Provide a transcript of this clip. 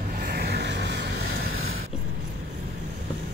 (no speech)